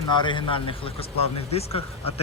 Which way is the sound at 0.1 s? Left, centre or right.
Centre.